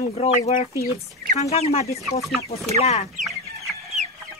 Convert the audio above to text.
Grower feeds hanggang ma-dispose na po sila.